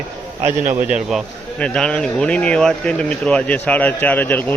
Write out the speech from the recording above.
આજના બજાર ભાવ. અને ધાણાની ગુણીની વાત કરીએ તો મિત્રો, આજે 4500 ગુણી.